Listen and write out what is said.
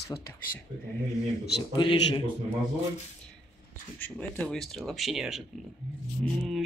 Вот так все. Поэтому мы имеем тут Всё, полежи. воспаление, Костную мозоль. В общем, это выстрел вообще неожиданно.